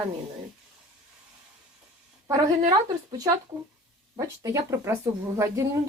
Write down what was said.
Парогенератор спочатку, бачите, я пропрасовую гладильну.